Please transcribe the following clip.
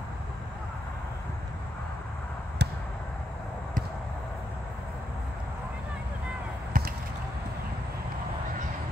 (no speech)